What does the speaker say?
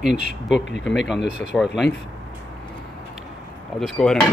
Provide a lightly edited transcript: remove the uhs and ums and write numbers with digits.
inch book you can make on this as far as length. I'll just go ahead and